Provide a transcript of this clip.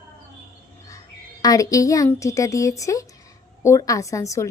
আর এই আংটিটা দিয়েছে ওর আসানসোল।